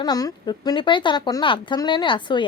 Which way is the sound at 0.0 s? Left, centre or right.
Centre.